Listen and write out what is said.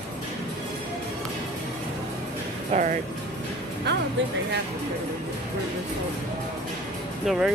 All right. I don't think they have the regular soap. No, regular.